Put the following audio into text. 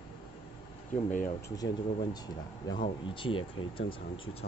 就没有出现这个问题了，然后仪器也可以正常去操。